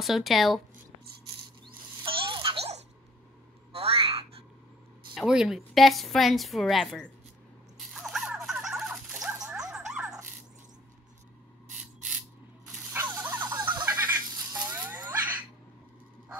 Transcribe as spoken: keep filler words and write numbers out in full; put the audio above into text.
Hotel. We're gonna be best friends forever.